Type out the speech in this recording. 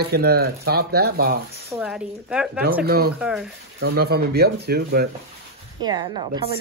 I can top that box. Laddy. That's a cool car. Don't know if I'm gonna be able to, but yeah, no, probably.